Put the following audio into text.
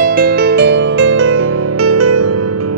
(no speech)